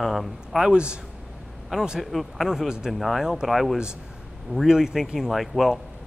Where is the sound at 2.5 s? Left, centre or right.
Centre.